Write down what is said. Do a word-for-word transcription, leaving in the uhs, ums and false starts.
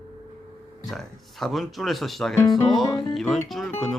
자, 사 번 줄에서 시작해서 이 번 줄 근음.